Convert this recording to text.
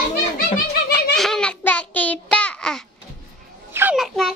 Anak na kita. Anak na.